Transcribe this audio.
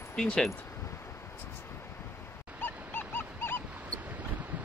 10 cent.